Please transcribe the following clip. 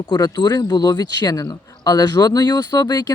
Прокуратури було відчинено, але жодної особи, які